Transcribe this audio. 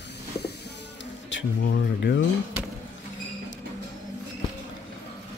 Two more to go.